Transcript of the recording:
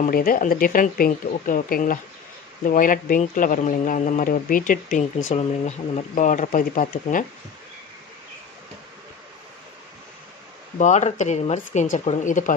முடியாது. அந்த different pink, ஓகேங்களா? இந்த ஒயலட் பிங்க்கில் வரும் இல்லைங்களா, அந்த மாதிரி ஒரு பீட்ரூட் பிங்க்னு சொல்லுவோம் இல்லைங்களா, அந்த மாதிரி பார்டர் பகுதி பார்த்துக்குங்க. பார்டர் தெரியுற மாதிரி ஸ்க்ரீன்ஷாட் கொடுங்க. இது.